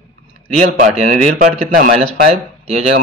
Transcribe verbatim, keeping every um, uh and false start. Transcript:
Real part यानी real part कितना minus five, तो ये हो जाएगा।